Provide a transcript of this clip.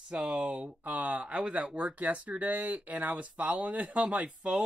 So I was at work yesterday and I was following it on my phone.